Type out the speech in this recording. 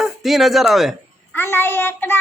3000 આવે. આના એકડા.